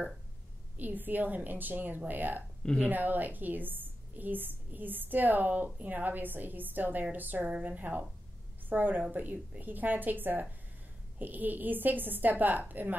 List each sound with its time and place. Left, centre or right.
0.7 s a woman's voice: right